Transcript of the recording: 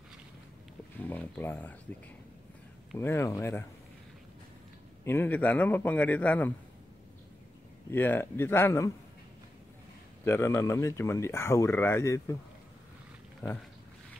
Kembang plastik. Bunganya merah. Ini ditanam apa nggak ditanam? Ya ditanam. Cara nanamnya cuma diaur aja itu. Hah?